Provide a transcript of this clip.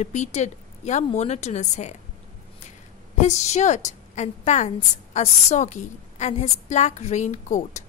Repeated या monotonous है। His shirt and pants are soggy and his black raincoat.